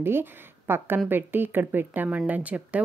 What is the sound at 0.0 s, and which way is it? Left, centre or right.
A woman's voice, right.